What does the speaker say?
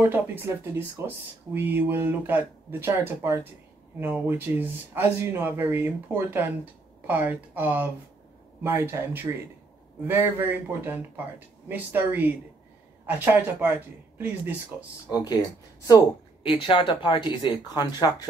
Four topics left to discuss. We will look at the Charterparty, you know, which is, as you know, a very important part of maritime trade. Very, very important part. Mr. Reed, a charter party, please discuss. Okay, so a charter party is a contractual